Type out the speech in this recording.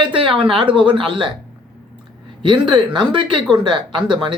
அவன் நாடுபவன் அல்ல என்று நம்பிக்கை கொண்ட அந்த மனிதன்.